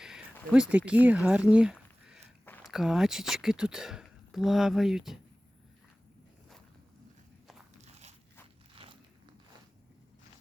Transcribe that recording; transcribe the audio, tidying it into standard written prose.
Ось такі гарні качечки тут плавають.